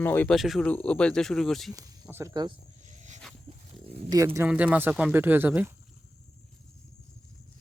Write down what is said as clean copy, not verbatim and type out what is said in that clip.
ওই পাশ দিয়ে শুরু করছি মাচার কাজ। দু একদিনের মধ্যে মাচা কমপ্লিট হয়ে যাবে।